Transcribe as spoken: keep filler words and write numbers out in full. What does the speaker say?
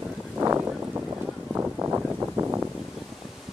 (no speech)